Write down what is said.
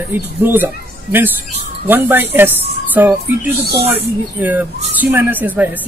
It blows up, means 1 by s. So e to the power c minus s by s.